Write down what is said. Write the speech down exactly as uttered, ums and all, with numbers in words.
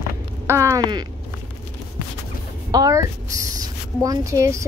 Um, Arts one two.